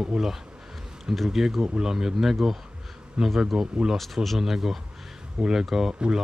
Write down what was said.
Ula drugiego, ula miodnego, nowego ula stworzonego, ula.